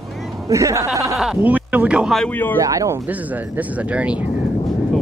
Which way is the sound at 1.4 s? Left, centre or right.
Centre.